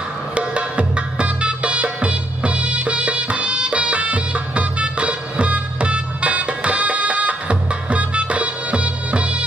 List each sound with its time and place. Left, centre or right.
0.3 s music: right